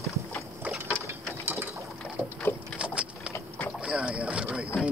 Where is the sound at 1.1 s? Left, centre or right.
Right.